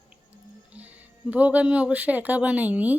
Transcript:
ভোগ আমি অবশ্য একা বানাইনি।